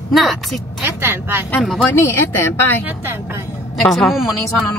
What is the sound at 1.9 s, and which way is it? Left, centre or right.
Speech, left.